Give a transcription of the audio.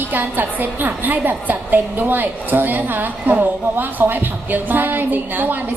มีการจัดเซตผักให้แบบจัดเต็มด้วย ใช่ครับ นะคะโอ้โหเพราะว่าเขาให้ผักเยอะมาก ใช่ จริงๆนะ เมื่อวานไป